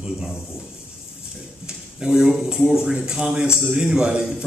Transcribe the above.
Conclude my report. Now we open the floor for any comments that anybody.